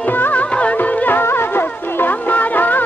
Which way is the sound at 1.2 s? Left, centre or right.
Left.